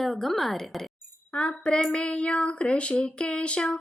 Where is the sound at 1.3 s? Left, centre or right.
Centre.